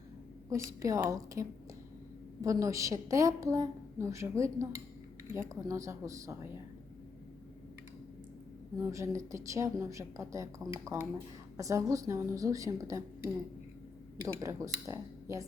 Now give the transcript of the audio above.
Ось піалки. Воно ще тепле, але вже видно, як воно загусає. Воно вже не тече, воно вже падає комками. А загусне воно зовсім буде, ну, добре густе. Я